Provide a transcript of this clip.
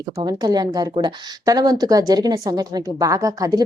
ఇక పవన్ కళ్యాణ్ గారు కూడా తన వంతుగా జరిగిన సంఘటనకి బాగా కదిలి.